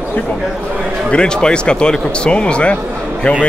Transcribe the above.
Que bom. Grande país católico que somos, né? Realmente.